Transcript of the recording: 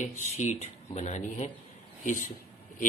Sheet बनानी है। इस।